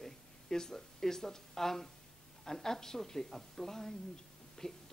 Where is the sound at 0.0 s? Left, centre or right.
Centre.